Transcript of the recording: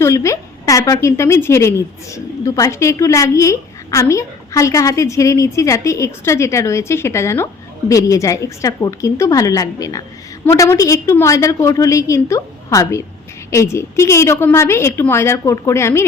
চলবে। তারপর কিন্তু আমি ঝেড়ে নিচ্ছি, দুপাশটা একটু লাগিয়েই আমি হালকা হাতে ঝেড়ে নিচ্ছি, যাতে এক্সট্রা যেটা রয়েছে সেটা যেন বেরিয়ে যায়। এক্সট্রা কোট কিন্তু ভালো লাগবে না। মোটামুটি একটু ময়দার কোট হলেই কিন্তু হবে। এই যে ঠিক এইরকমভাবে একটু ময়দার কোট করে আমি।